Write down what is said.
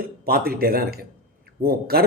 பார்த்துக்கிட்டே தான் இருக்கேன். உன்.